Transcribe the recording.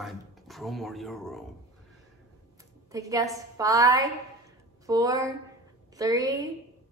My room or your room? Take a guess. 5, 4, 3.